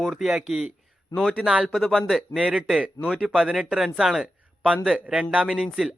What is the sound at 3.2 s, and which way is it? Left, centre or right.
Speech, centre.